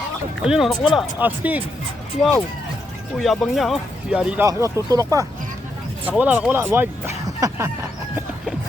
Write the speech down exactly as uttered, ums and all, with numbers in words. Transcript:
Ayun oh, nakawala. Astig. Wow. Uy, yabang niya oh. Yari ka. Oh, tutulak pa. Nakawala, nakawala. Wide.